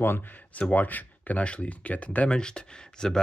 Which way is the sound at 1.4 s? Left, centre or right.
Left.